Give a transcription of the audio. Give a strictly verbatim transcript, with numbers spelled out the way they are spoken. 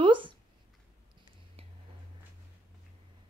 Du's?